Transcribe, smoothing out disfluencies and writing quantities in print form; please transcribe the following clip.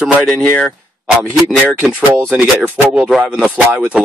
Right in here, heat and air controls, and you got your four-wheel drive on the fly with the